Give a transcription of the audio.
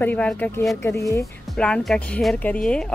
परिवार का केयर करिए, प्लांट का केयर करिए।